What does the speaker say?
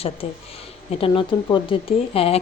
সাথে। এটা নতুন পদ্ধতি।